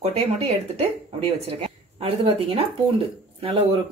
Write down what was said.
கொட்டையை மட்டும் எடுத்துட்டு அப்படியே வச்சுருக்கேன். அடுத்து பார்த்தீங்கன்னா பூண்டு நல்லா ஒரு